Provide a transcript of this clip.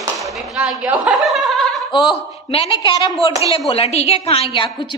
मैंने कहा गया। ओह, मैंने कैरम बोर्ड के लिए बोला, ठीक है, कहाँ गया कुछ।